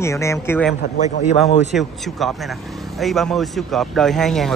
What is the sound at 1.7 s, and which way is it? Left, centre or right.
Speech, centre.